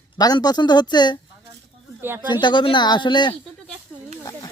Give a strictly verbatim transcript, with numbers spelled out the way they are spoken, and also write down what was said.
বাগান পছন্দ হচ্ছে? চিন্তা করবেন না, আসলে।